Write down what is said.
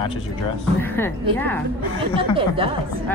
Matches your dress. Yeah. It does.